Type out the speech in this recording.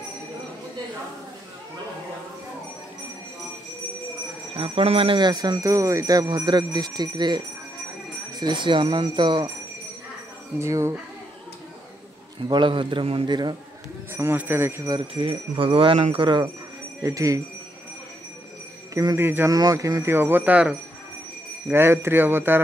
ଆପଣମାନେ ବି ଆସନ୍ତୁ। ଏଇଟା ଭଦ୍ରକ ଡିଷ୍ଟ୍ରିକ୍ଟରେ ଶ୍ରୀ ଶ୍ରୀ ଅନନ୍ତ ଜୀଉ ବଳଭଦ୍ର ମନ୍ଦିର। ସମସ୍ତେ ଦେଖିପାରୁଥିବେ ଭଗବାନଙ୍କର ଏଠି କେମିତି ଜନ୍ମ, କେମିତି ଅବତାର, ଗାୟତ୍ରୀ ଅବତାର।